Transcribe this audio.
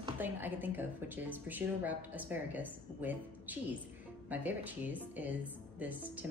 Thing I could think of, which is prosciutto wrapped asparagus with cheese. My favorite cheese is this.